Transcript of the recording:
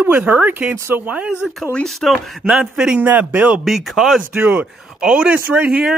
With Hurricane, so why is it Kalisto not fitting that bill? Because, dude, Otis right here.